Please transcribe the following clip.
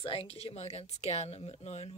Eigentlich immer ganz gerne mit neuen.